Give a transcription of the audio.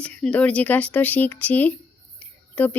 দর্জি কাজ তো শিখছি। তো।